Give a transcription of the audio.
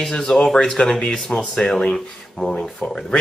Is over. It's going to be smooth sailing moving forward.